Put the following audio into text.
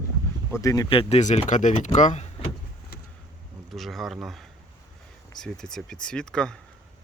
1,5 дизель К9К. Дуже гарно світиться підсвітка.